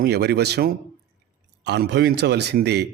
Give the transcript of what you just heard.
ఎవరి వశం? అనుభవించవలసిందే.